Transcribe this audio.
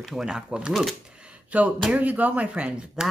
To an aqua blue. So there you go, my friends.